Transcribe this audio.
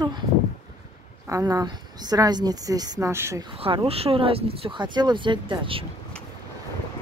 Она с разницей с нашей, в хорошую разницу, хотела взять дачу.